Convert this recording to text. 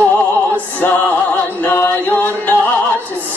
Rosa, na jurnata.